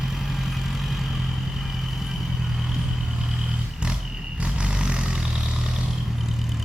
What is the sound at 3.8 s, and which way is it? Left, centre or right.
Vehicle, right.